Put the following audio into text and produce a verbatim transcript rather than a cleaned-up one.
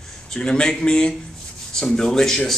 So you're gonna make me some delicious